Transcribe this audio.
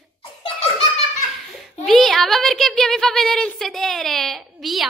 Via, ma perché Bia mi fa vedere il sedere? Via.